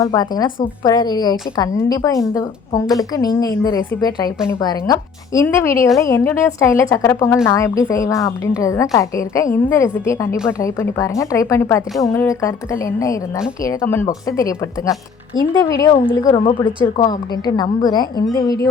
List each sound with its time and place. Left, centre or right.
0.0 s a woman's voice: centre
13.7 s a woman's voice: centre